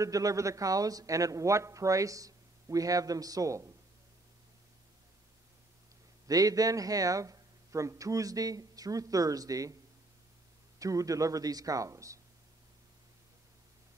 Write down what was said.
To deliver the cows and at what price we have them sold. They then have from Tuesday through Thursday to deliver these cows.